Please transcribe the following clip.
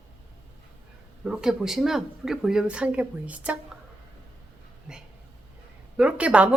이렇게 보시면 뿌리 볼륨 산 게 보이시죠? 네. 이렇게 마무리.